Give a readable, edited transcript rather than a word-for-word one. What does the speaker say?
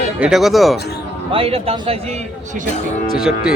এটা কত? ভাই, এটার দাম চাইছি 66। 66।